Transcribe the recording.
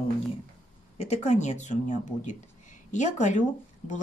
Молнии. Это конец у меня будет. Я колю булавкой.